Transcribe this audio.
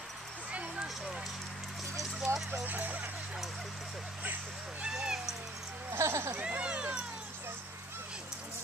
He just walked over.